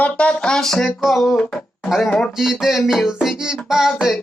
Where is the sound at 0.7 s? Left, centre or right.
Centre.